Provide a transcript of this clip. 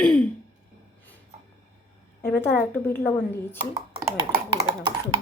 এবার তার একটু বিট লবণ দিয়েছি। এবার এটা গুলে নেবো।